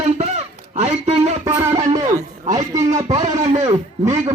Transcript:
ఐక్యంగా పోరాడండి, ఐక్యంగా పోరాడండి. మీకు.